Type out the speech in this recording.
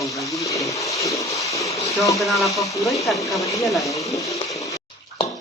آؤ گا جی وچوں۔ چوک نال آپاں پورا ہی تڑکا ودھیا لایا جی۔